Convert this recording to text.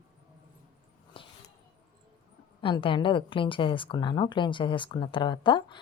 అంతే అండి, అది క్లీన్ చేసేసుకున్నాను. క్లీన్ చేసేసుకున్న తర్వాత